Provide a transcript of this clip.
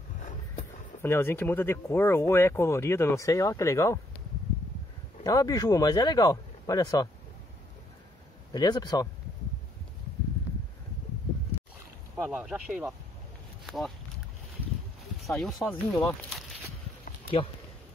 Anelzinho que muda de cor ou é colorido, não sei, ó, que legal. É uma biju, mas é legal. Olha só. Beleza, pessoal? Olha lá, já achei lá. Ó. Saiu sozinho lá. Aqui, ó.